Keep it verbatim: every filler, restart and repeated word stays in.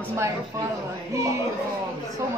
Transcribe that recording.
My father, he oh, so.